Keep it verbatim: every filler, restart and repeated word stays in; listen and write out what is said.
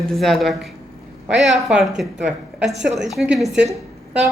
Düzeldi bak. Bayağı fark etti bak. Açıl, şimdi gülümseyelim.